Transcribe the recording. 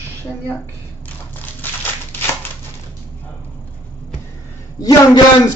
Young Guns.